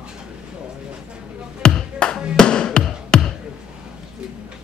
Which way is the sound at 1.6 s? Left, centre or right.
Left.